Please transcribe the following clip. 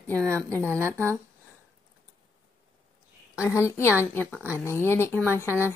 में आपने डाला था और हल्की आंच पे पकाना है। ये देखिए माशाल्लाह।